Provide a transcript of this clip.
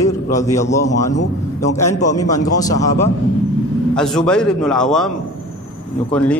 radiyallahu anhu. Donk, enn parmi bann gran sahaba, Az-Zubair ibn al-Awwam, nou konn li,